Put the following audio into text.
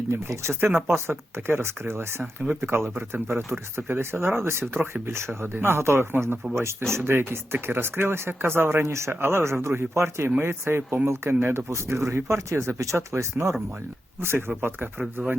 Як частина пасок таки розкрилася. Випікали при температурі 150 градусів трохи більше години. На готових можна побачити, що деякі таки розкрилися, як казав раніше, але вже в другій партії ми цієї помилки не допустили. В другій партії запечатались нормально. В усіх випадках при додаванні